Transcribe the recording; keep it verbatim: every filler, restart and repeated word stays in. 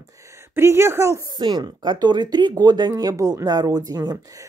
Приехал сын, который три года не был на родине.